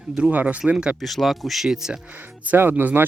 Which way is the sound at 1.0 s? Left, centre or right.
Centre.